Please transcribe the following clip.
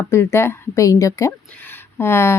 ാപ്പിലത്തെ പെയിൻറ്റൊക്കെ.